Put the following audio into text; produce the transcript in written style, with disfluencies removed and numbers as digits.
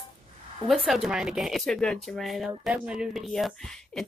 What's up, Jermiah again? It's your girl Jermiah. I'm back with a video, and